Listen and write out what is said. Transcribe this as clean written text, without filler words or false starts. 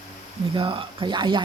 นี่ก็ขยายใหญ่